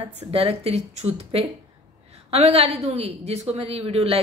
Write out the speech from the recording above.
Direct तेरी छूत पे। हमें गाली दूंगी जिसको मेरी वीडियो लाइक।